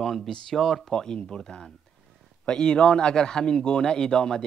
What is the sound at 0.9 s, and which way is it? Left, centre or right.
A man's voice, centre.